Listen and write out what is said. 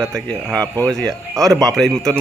तक हाँ पहुंच गया। अरे बाप रे, तो।